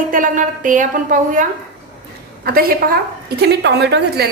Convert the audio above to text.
साहित्य लागणार ते आपण पाहूया. आता हे पहा, इथे मी टोमॅटो घेतलेला.